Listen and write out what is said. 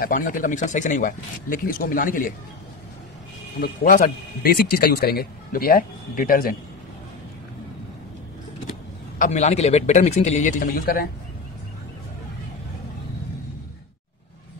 पानी और तेल का मिश्रण सही से नहीं हुआ है, लेकिन इसको मिलाने के लिए हम लोग थोड़ा सा बेसिक चीज़ का यूज़ करेंगे जो कि है डिटर्जेंट। अब मिलाने के लिए, बेटर मिक्सिंग के लिए ये चीज़ हम यूज़ कर रहे हैं।